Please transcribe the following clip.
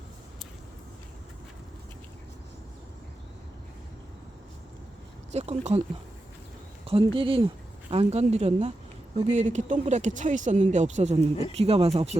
조금 건드린 안 건드렸나? 여기 이렇게 동그랗게 쳐 있었는데 없어졌는데 비가 와서 없어.